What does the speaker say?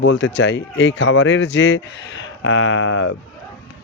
বলতে চাই, এই খাবারের যে